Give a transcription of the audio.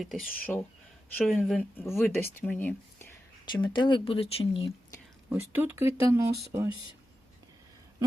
Що він видасть мені. Чи метелик буде, чи ні. Ось тут квітонос, ось. Ну,